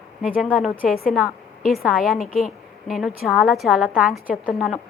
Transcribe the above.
నిజంగా నువ్వు చేసిన ఈ సాయానికి నేను చాలా చాలా thanks చెప్తున్నాను.